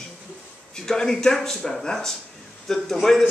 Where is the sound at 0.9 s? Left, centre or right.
Centre.